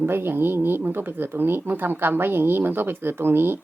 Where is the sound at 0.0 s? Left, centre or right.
Right.